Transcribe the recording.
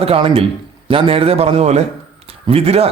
ആണെങ്കിൽ ഞാൻ നേരത്തെ പറഞ്ഞതുപോലെ വിതുര